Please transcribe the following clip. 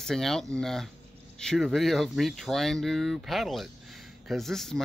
Thing out and shoot a video of me trying to paddle it, because this is my